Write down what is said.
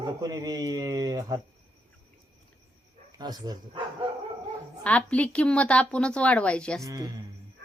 कोणी बी हात असं करतो. आपली किंमत आपणच वाढवायची असते. हम्म.